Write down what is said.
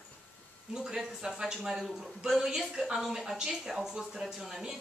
Nu cred că s-ar face mare lucru. Bănuiesc că anume acestea au fost raționamente.